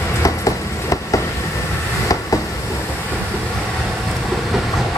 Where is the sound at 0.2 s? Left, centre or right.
Left.